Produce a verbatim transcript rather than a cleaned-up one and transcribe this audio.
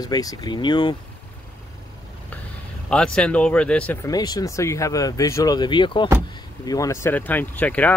It's basically new. I'll send over this information so you have a visual of the vehicle if you want to set a time to check it out.